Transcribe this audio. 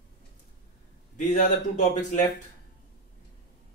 These are the two topics left.